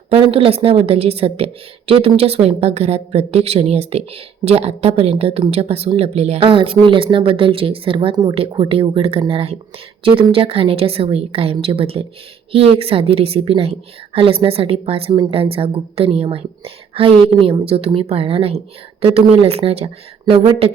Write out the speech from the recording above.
परंतु लसणाबद्दलचे सत्य जे तुमच्या स्वयंपाकघरात प्रत्येक क्षणी असते, जे आत्तापर्यंत तुमच्यापासून लपलेले आहे. आज मी लसणाबद्दलचे सर्वात मोठे खोटे उघड करणार आहे, जे तुमच्या खाण्याच्या सवयी कायमचे बदलेल. ही एक साधी रेसिपी नाही, हा लसणासाठी 5 मिनिटांचा गुप्त नियम आहे. हा एक नियम जो तुम्ही पाळला नाही तर तुम्ही लसणाच्या 90%